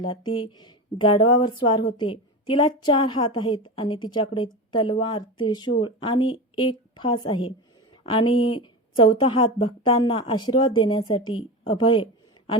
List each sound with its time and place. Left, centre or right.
0.3 s speech: left